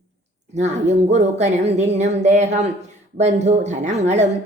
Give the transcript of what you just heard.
നായും കുറുക്കനും തിന്നും ദേഹം ബന്ധുധനങ്ങളും.